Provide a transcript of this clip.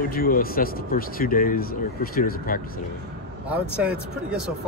Would you assess the first 2 days, or first 2 days of practice anyway? I would say it's pretty good so far.